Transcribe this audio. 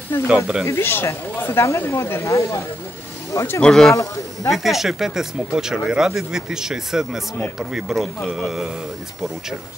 Kao brand. I više, 17 godina. Hoćemo Može. malo. Dakle, 2005. smo počeli raditi, 2007. smo prvi brod isporučili.